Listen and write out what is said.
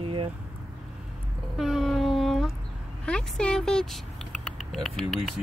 Yeah. Oh, hi, Savage. In a few weeks.